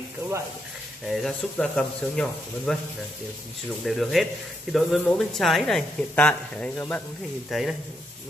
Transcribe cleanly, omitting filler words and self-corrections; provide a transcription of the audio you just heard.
Các loại gia súc, gia cầm, siêu nhỏ vân vân, đều sử dụng đều được hết. Thì đối với mẫu bên trái này hiện tại đấy, các bạn có thể nhìn thấy này.